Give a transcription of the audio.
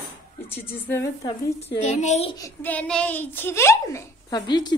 İçeceğiz evet, tabii ki. Deney içilir mi? Tabii ki.